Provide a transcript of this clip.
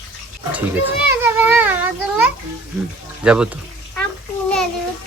ঠিক আছে। যাবো তো।